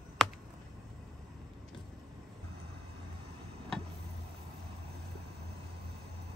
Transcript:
(no speech)